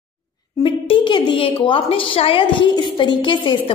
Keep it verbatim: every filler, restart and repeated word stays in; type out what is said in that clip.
मिट्टी के दिए को आपने शायद ही इस तरीके से इस्तेमाल।